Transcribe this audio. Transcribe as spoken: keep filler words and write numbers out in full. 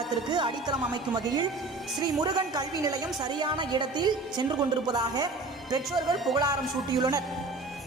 அடித்தளம் அமைக்கும் வகையில் ஸ்ரீ முருகன் கல்வி நிலையம் சரியான இடத்தில் சென்று கொண்டிருப்பதாக பெற்றோர்கள் புகழாரம் சூட்டியுள்ளனர்.